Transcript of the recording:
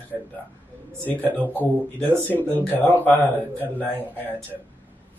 Takarda, sai ka ɗauko idan SIM ɗinka, zan fara daga kan layin Airtel.